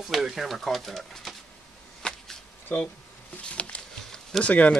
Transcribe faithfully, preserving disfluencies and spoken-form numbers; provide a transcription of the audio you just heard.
Hopefully the camera caught that. So this again.